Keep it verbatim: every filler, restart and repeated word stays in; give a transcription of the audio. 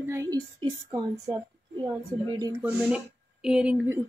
बनाई इस इस कान से, आप यहाँ से ब्लीडिंग, और मैंने इयरिंग भी।